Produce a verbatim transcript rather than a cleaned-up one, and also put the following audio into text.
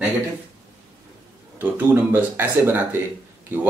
Negative. तो two numbers ऐसे बनाते कि।